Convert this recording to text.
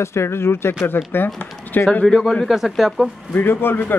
Status जरूर check कर सकते हैं। Sir video call भी कर सकते हैं आपको? वीडियो कॉल भी कर।